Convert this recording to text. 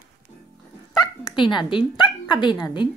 Tak dina din, tak dina din.